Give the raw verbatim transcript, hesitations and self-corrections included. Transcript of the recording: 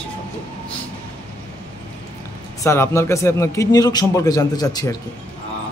বিশেষজ্ঞ। স্যার, আপনার কাছে আপনার কিডনি রোগ সম্পর্কে জানতে চাচ্ছি আর কি। আহ,